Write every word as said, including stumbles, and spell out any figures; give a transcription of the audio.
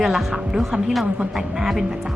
ดือนละครั้งด้วยความที่เราเป็นคนแต่งหน้าเป็นประจำ